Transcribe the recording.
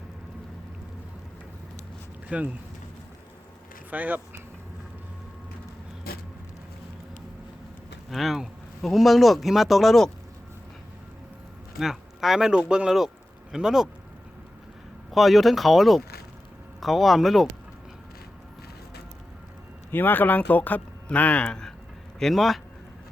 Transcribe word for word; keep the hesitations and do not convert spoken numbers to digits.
เครื่อง ไฟครับ อ้าวผมเบิ่งลูกหิมะตกแล้วลูก นะตายไหมลูกเบิ่งแล้วลูก เห็นป่ะลูก พ่ออยู่ถึงเขาลูก เขาอ้อมแล้วลูก หิมะกำลังตกครับน่า เห็นบ่